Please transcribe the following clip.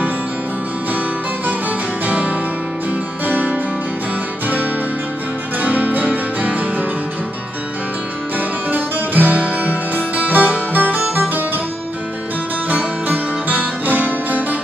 (no speech)